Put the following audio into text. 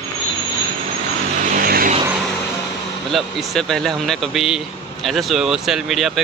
मतलब इससे पहले हमने कभी ऐसे सोशल मीडिया पे।